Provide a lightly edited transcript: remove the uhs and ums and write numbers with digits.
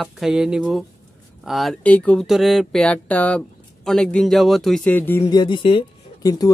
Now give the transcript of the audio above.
খাইয়ে নিব। আর এই কবুতরের পেয়ারটা অনেক দিন যাবত হইছে, ডিম দিয়ে দিছে, কিন্তু।